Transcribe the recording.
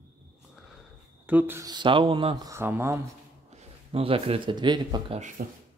Тут сауна, хамам. Ну, закрыты двери пока что.